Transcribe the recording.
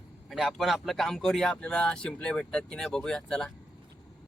आणि आपण आपलं काम करूया. आपल्याला शिंपले भेटतात की नाही बघूया, चला.